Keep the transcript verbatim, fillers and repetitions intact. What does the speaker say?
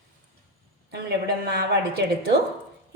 നമ്മളിവിടെ മാവ് അടിച്ചെടുത്തു.